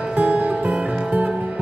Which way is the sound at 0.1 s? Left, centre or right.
Right.